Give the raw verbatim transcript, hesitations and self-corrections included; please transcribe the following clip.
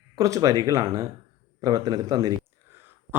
കുറച്ച് വരികളാണ് പ്രവർത്തനത്തിൽ തന്നിരിക്കുന്നത്.